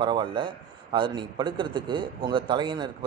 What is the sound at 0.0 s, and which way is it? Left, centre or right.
Speech, centre.